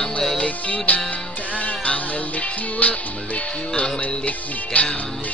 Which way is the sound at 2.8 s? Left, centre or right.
Left.